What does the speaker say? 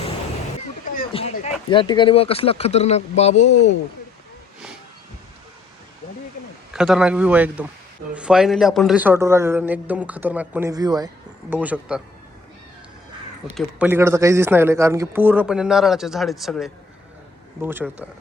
या ठिकाणी बघा कसला खतरनाक बाबो, खतरनाक व्ह्यू आहे एकदम. फायनली आपण रिसॉर्टवर आलेलो आणि एकदम खतरनाकपणे व्ह्यू आहे, बघू शकता. ओके, पलीकडचं काही दिसणार नाही, कारण की पूर्णपणे नारळाचे झाड आहेत सगळे, बघू शकता.